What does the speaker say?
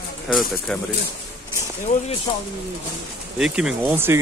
Toyota Camry 2018.